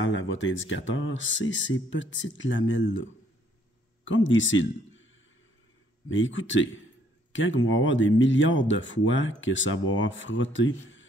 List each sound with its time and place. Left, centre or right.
0.0 s a man's voice: left
6.0 s speech: left